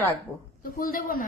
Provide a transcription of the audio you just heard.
রাখবো। তো ফুল দেবো না।